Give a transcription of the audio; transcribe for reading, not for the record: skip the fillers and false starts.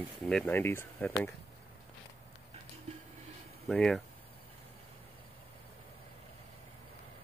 mid-90s, I think. But yeah.